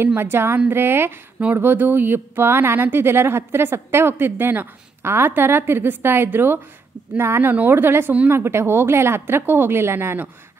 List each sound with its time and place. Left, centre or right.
0.0 s a woman's voice: right